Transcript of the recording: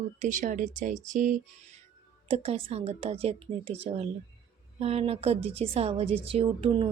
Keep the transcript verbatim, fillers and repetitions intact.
होती शाळेत जायची, तर काय सांगताच येत नाही त्याच्यावालं. हा ना, कधीची सहा वाजेची उठून.